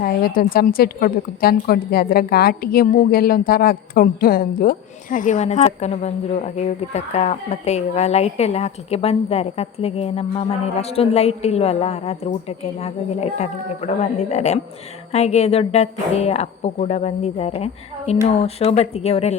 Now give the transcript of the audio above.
ಇವತ್ತೊಂದು ಚಮಚ ಇಟ್ಕೊಳ್ಬೇಕು ಅಂತ ಅಂದ್ಕೊಂಡಿದ್ದೆ, ಅದರ ಘಾಟಿಗೆ ಮೂಗೆಲ್ಲ ಒಂಥರ ಆಗ್ತಾ ಉಂಟು ಅಂದು. ಹಾಗೆ ವನಜಕ್ಕನು ಬಂದರು, ಹಾಗೆ ಯೋಗಿತಕ್ಕ ಮತ್ತು ಈಗ ಲೈಟೆಲ್ಲ ಹಾಕಲಿಕ್ಕೆ ಬಂದಿದ್ದಾರೆ. ಕತ್ತಲೆಗೆ ನಮ್ಮ ಮನೇಲಿ ಅಷ್ಟೊಂದು ಲೈಟ್ ಇಲ್ವಲ್ಲ ರಾತ್ರಿ ಊಟಕ್ಕೆಲ್ಲ, ಹಾಗಾಗಿ ಲೈಟ್ ಹಾಕಲಿಕ್ಕೆ ಕೂಡ ಬಂದಿದ್ದಾರೆ. ಹಾಗೆ ದೊಡ್ಡ ಅತ್ತಿಗೆ ಅಪ್ಪು ಕೂಡ ಬಂದಿದ್ದಾರೆ. ಇನ್ನು ಶೋಭತ್ತಿಗೆ ಅವರೆಲ್ಲ.